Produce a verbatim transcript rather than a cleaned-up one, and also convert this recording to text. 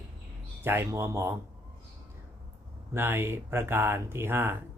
ใจมัวหมอง ในประการที่ห้า